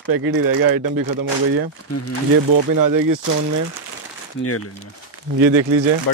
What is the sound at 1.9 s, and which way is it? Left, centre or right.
Speech, left.